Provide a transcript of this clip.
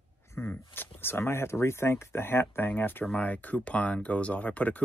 So I might have to rethink the hat thing after my coupon goes off. I put a